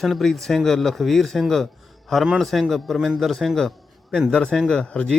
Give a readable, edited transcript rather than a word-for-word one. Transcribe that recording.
Jashpreet Singh, Lakhvir Singh, Harman Singh, Parminder Singh, Bhinder Singh, Harjeet.